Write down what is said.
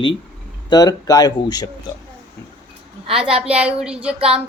तर काय होऊ शकतं? आज आपले आई वडील जे काम.